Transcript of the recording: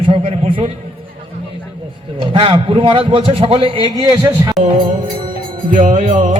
সহকারে বসুন। হ্যাঁ, গুরু মহারাজ বলছে সকলে এগিয়ে এসে। জয়।